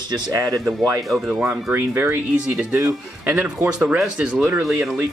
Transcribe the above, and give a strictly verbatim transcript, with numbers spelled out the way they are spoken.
Just added the white over the lime green. Very easy to do. And then, of course, the rest is literally an Elite.